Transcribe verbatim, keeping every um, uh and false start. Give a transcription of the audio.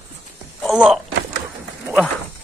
Allah. Wah.